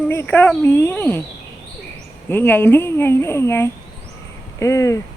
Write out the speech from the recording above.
นี่ก็มี นี่ไง นี่ไง นี่ไง เออ